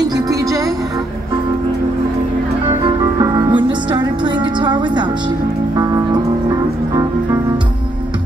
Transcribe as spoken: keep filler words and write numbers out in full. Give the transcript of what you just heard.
Thank you, P J. Wouldn't have started playing guitar without you.